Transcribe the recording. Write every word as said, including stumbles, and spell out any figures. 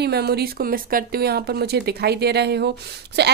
Memories को miss करते हुए यहाँ पर मुझे दिखाई दे रहे हो। सो,